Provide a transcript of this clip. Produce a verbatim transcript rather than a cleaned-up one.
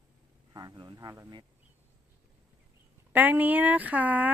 ห่างถนน ห้าร้อย เมตร แปลงนี้นะคะ